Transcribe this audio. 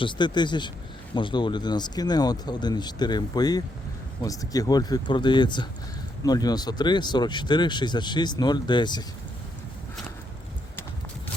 6 тисяч. Можливо, людина скине. От 1,4 МПІ. Ось такий гольфік продається. 093 44 66 010.